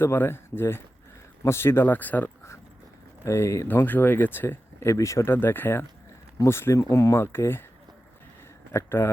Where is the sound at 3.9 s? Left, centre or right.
Left.